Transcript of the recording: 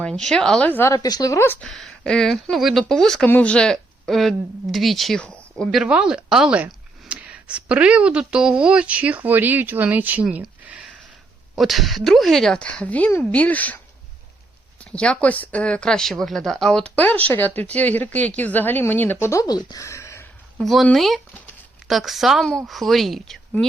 Менше, але зараз пішли в рост. Ну, видно, по вузькам ми вже двічі їх обірвали, але з приводу того, чи хворіють вони чи ні. От другий ряд, він більш якось краще виглядає. А от перший ряд, і ці огірки, які взагалі мені не подобались, вони так само хворіють.